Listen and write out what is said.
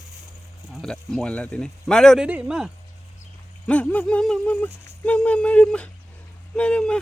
เอาละ ม่วนแล้วทีนี้ มาเร็วดีๆ มา มา มา มาเร็วมา มาเร็วมา